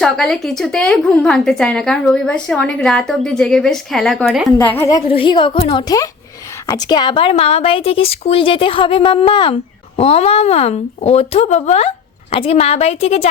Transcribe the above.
সকালে কিছুতেই ঘুম ভাঙতে চায় না, কারণ রবিবার সে অনেক রাত অবধি জেগে বেশ খেলা করে। দেখা যাক রুহি কখন ওঠে। আজকে আবার মামা বাড়ি থেকে স্কুল যেতে হবে। মাম্মাম, ও মামাম, ওঠো বাবা, আজকে মা বাড়ি থেকে।